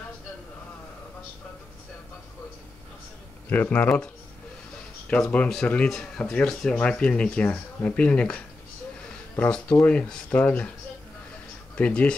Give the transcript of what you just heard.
Привет, народ! Сейчас будем сверлить отверстие в напильнике. Напильник простой, сталь Т10.